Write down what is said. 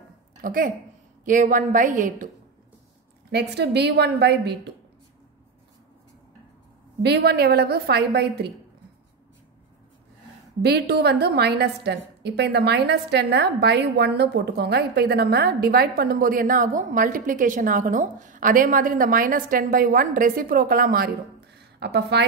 Okay, A1 by A2. Next B1 by B2. B1 எவ்வளவு? 5 by 3. B2 வந்து -10. இப்போ இந்த -10 பை 1 போட்டுக்கோங்க. இப்போ இதை நம்ம டிவைட் பண்ணும்போது என்ன ஆகும்? மல்டிப்ளிகேஷன் ஆகணும். அதே மாதிரி இந்த -10 பை 1 ரெசிப்ரோக்கலாக மாறிடும். அப்போ 5.